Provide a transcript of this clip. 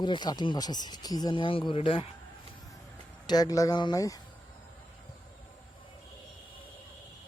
Cutting বসাইছে, কি জানি আঙ্গুর, এটা ট্যাগ লাগানো নাই।